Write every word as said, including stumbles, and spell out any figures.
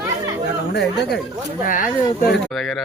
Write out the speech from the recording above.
దగ్గర.